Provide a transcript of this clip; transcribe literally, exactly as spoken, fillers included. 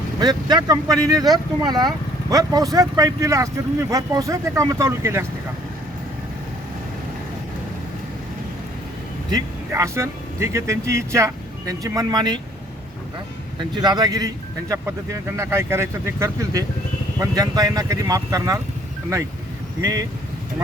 म्हणजे त्या कंपनीने जर तुम्हाला भर पावसाळ्यात पाईप दिला असते, तुम्ही भर पावसाळ्यात ते कामं चालू केले असते का? ठीक असेल, ठीक आहे, त्यांची इच्छा, त्यांची मनमानी, हा, त्यांची दादागिरी, त्यांच्या पद्धतीने त्यांना काय करायचं ते करतील ते, पण जनता यांना कधी माफ करणार नाही. मी.